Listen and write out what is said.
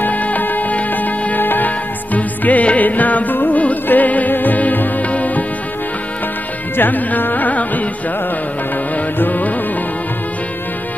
སྐུ་སྐེ་ན་བུད་པའི་འཇམ་ནག་གི་སྐྲ་ལོ།